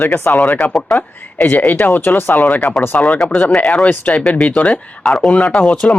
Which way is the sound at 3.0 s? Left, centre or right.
Centre.